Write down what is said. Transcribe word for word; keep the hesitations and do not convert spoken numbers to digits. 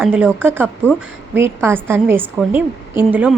అందులో ఒక cup wheat పాస్తాని వేసుకోండి. ఇందులో.